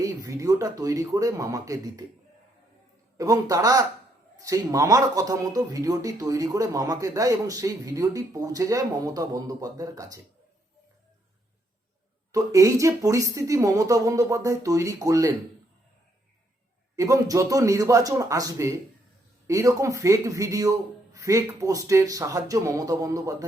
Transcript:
এই ভিডিওটা তৈরি করে মামাকে দিতে, এবং তারা সেই মামার কথা মতো ভিডিওটি তৈরি করে মামাকে দেয় এবং সেই ভিডিওটি পৌঁছে যায় মমতা বন্দ্যোপাধ্যায়ের কাছে। তো এই যে পরিস্থিতি মমতা বন্দ্যোপাধ্যায় তৈরি করলেন, এবং যত নির্বাচন আসবে এইরকম fake video, fake পোস্টের সাহায্য মমতা বন্দ্যোপাধ্যায়।